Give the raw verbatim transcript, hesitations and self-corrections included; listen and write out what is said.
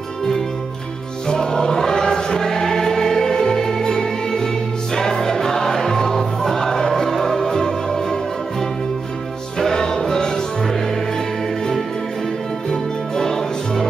Saw a train set the night on fire, smelled the spring on.